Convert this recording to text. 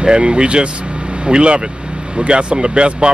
And we love it. We got some of the best barbecue.